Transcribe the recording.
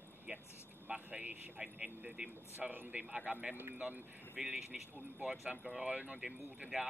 Jetzt mache ich ein Ende dem Zorn, dem Agamemnon, will ich nicht unbeugsam grollen und den Mut in der